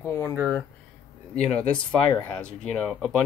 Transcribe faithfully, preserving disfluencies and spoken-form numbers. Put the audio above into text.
People wonder, you know, this fire hazard, you know, a bunch.